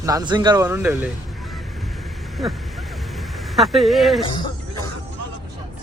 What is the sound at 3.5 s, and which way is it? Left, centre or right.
Speech, centre.